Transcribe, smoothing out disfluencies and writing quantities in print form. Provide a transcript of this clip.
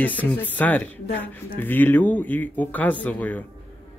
Есмь царь, Да. Велю и указываю.